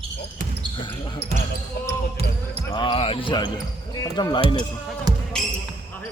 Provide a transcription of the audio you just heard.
아, 아니지, 아니야. 3점 라인에서.